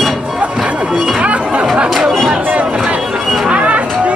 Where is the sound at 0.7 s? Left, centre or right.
Right.